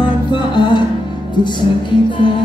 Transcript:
Manfaat untuk sekitar.